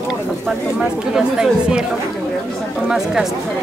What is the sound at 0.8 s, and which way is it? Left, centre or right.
Speech, centre.